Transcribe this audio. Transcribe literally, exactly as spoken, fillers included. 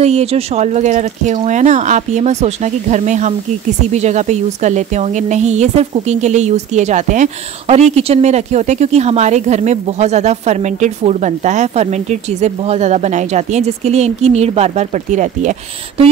ये जो शॉल वगैरह रखे हुए हैं ना, आप ये मत सोचना कि घर में हम कि किसी भी जगह पे यूज़ कर लेते होंगे, नहीं, ये सिर्फ कुकिंग के लिए यूज़ किए जाते हैं और ये किचन में रखे होते हैं क्योंकि हमारे घर में बहुत ज़्यादा फर्मेंटेड फूड बनता है, फर्मेंटेड चीज़ें बहुत ज़्यादा बनाई जाती हैं जिसके लिए इनकी नीड बार बार पड़ती रहती है। तो।